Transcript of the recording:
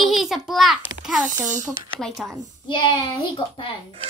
He's a black character in Poppy Playtime. Yeah, he got burned.